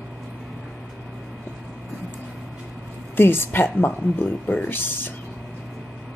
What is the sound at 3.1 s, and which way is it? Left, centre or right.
Speech, left.